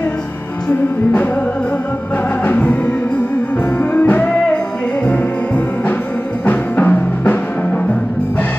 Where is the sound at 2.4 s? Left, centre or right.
Left.